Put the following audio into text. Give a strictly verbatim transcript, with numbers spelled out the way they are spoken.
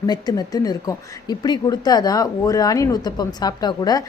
மெத்து மெத்துன்னு இருக்கும். இப்படி கொடுத்தாதான் ஒரு ஆனியன் ஊத்தப்பம் சாப்பிட்டா கூட.